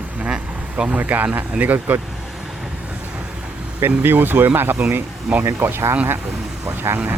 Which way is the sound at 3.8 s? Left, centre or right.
Right.